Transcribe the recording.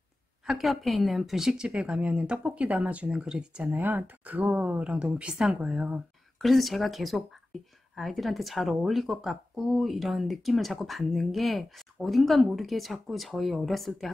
학교 앞에 있는 분식집에 가면은 떡볶이 담아주는 그릇 있잖아요. 그거랑 너무 비슷한 거예요. 그래서 제가 계속 아이들한테 잘 어울릴 것 같고 이런 느낌을 자꾸 받는 게 어딘가 모르게 자꾸 저희 어렸을 때.